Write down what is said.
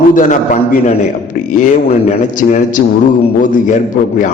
அமுதன பண்பினனே, அப்படியே உன்னை நினைச்சு நினைச்சு உருகும் போது ஏற்படக்கூடிய.